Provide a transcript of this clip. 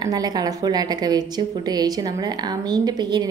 നല്ല കളർഫുള്ളായിട്ടൊക്കെ വെച്ചു, ഫുഡ് കഴിച്ചു. നമ്മൾ ആ മീനിന്റെ പേര്